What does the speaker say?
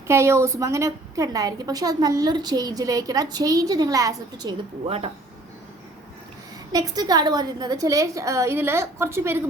കയോസും അങ്ങനെയൊക്കെ ഉണ്ടായിരിക്കും. പക്ഷേ അത് നല്ലൊരു ചേഞ്ചിലേക്കാണ്. ആ ചേഞ്ച് നിങ്ങൾ ആക്സെപ്റ്റ് ചെയ്ത് പോവുക കേട്ടോ. നെക്സ്റ്റ് കാർഡ് പറയുന്നത് ചില ഇതിൽ കുറച്ച് പേർക്ക്.